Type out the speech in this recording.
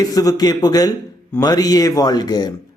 இயேசுவுக்கே புகழ். மரியே வாழ்க.